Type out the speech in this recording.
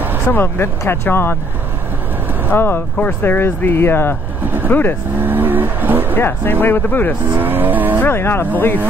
Some of them didn't catch on. Oh, of course there is the Buddhist. Yeah, same way with the Buddhists. It's really not a belief.